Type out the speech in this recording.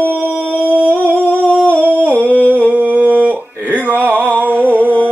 笑顔。